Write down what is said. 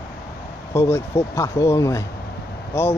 Public footpath only. All